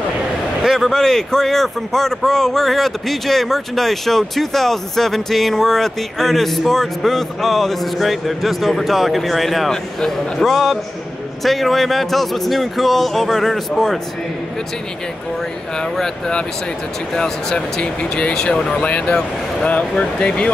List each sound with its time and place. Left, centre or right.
0.7 s speech: centre
16.0 s speech: centre
17.6 s speech: centre
19.9 s speech: centre